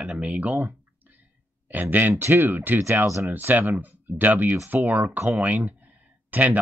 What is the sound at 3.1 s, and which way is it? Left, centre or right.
Speech, right.